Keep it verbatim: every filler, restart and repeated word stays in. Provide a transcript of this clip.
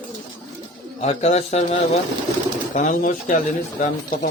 Arkadaşlar merhaba. Kanalıma hoş geldiniz. Ben Mustafa.